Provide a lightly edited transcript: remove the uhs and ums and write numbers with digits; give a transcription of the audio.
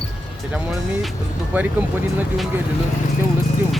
त्याच्यामुळे मी दुपारी कंपनीतनं जेवून गेलेलो, तेवढंच जेवण.